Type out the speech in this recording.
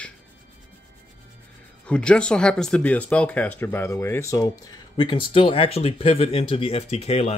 Who just so happens to be a spellcaster, by the way, so we can still actually pivot into the FTK line.